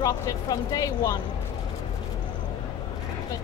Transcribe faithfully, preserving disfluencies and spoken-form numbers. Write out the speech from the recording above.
Dropped it from day one. But